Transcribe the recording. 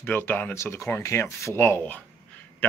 Built on it so the corn can't flow.